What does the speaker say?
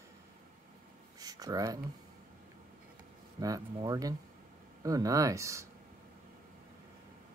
Stratton. Matt Morgan. Oh, nice.